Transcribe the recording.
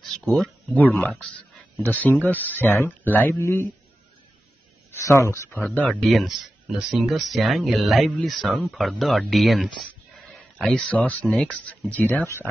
Score good marks. The singer sang lively songs for the audience. The singer sang a lively song for the audience. I saw snakes, giraffes.